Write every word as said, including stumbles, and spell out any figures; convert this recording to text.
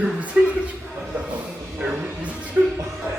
웃어가지고.